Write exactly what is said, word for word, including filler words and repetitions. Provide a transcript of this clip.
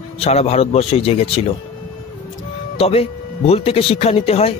সারা ভারতবর্ষেই জেগেছিল। তবে ভুল থেকে শিক্ষা নিতে হয়।